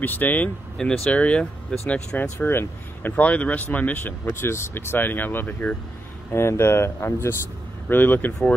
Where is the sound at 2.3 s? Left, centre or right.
Left.